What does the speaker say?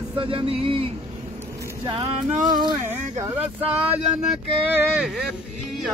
सजनी जानो है घर साजन के पिया।